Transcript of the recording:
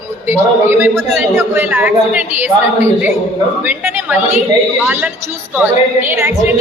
ఉద్దేశం. ఏమైపోతుందంటే, ఒకవేళ యాక్సిడెంట్ చేసినట్టయితే వెంటనే మళ్ళీ వాళ్ళని చూసుకోవాలి. నేను యాక్సిడెంట్.